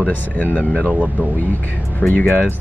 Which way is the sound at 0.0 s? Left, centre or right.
Left.